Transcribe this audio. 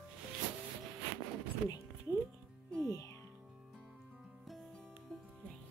That's Maisie. Yeah. That's Maisie.